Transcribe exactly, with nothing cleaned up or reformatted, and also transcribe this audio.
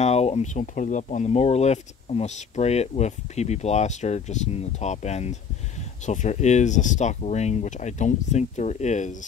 Now I'm just gonna put it up on the mower lift. I'm gonna spray it with P B Blaster just in the top end. So if there is a stuck ring, which I don't think there is,